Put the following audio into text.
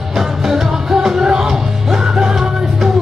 Рок-н-ролл.